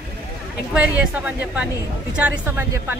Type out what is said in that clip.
Enquiry చేస్తామని చెప్పని, విచారిస్తామని చెప్పని.